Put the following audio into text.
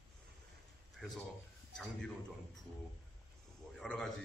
해서 장진호 전투 뭐 여러 가지.